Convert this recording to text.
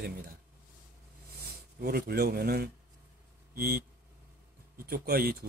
됩니다. 이거를 돌려보면은 이쪽과 이 두